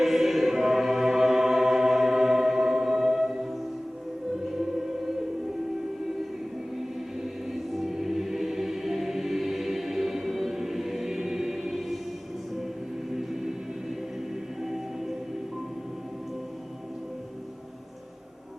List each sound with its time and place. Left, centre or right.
0.0 s choir: centre
4.8 s music: centre
6.7 s choir: centre
13.1 s music: centre
14.6 s music: centre